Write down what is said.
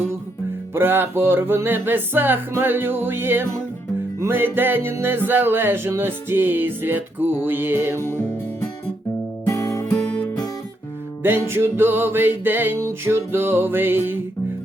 Прапор в небесах малюєм, ми День Незалежності святкуєм. День чудовий, день чудовий.